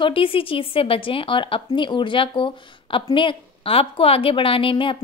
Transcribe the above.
छोटी सी चीज़ से बचें और अपनी ऊर्जा को, अपने आप को आगे बढ़ाने में।